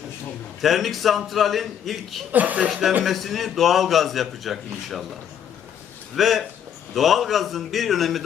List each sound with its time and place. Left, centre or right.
0.6 s a man's voice: centre
2.3 s speech: right
2.6 s a man's voice: centre
6.1 s a man's voice: centre